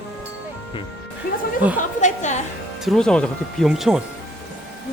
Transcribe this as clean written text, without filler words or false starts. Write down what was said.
응. 그래서 저기서 아프다 했지. 들어오자마자 갑자기 비 엄청 왔어.